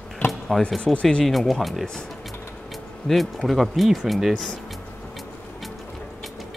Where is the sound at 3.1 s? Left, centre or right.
Centre.